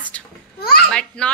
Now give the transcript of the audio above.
But not.